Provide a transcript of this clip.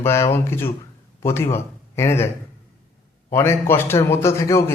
বা এমন কিছু প্রতিভা এনে দেয়। অনেক কষ্টের মধ্যে থেকেও।